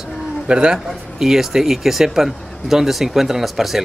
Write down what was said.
¿verdad? Y que sepan dónde se encuentran las parcelas.